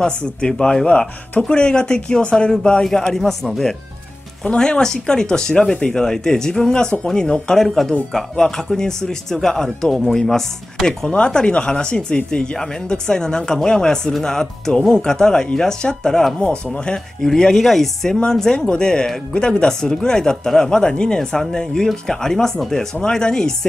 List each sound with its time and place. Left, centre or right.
0.0 s speech: centre
7.5 s speech: centre
10.9 s speech: centre